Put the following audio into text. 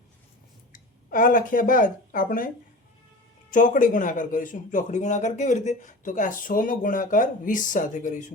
આ લખ્યા બાદ આપણે ચોકડી ગુણાકાર કરીશું. ચોકડી ગુણાકાર કેવી રીતે? તો કે આ 100નો ગુણાકાર 20 સાથે કરીશું.